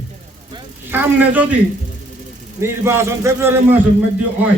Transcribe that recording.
সামনে যদি নির্বাচন ফেব্রুয়ারি মাসের মধ্যে অয়।